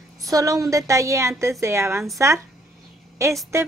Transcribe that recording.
Solo un detalle antes de avanzar. Este